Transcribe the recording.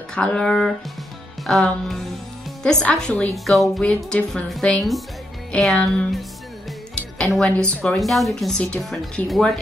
Color. This actually go with different thing, and when you're scrolling down, you can see different keyword.